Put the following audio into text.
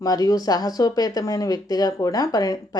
మరియు సాహసోపేతమైన వ్యక్తిగా కూడా.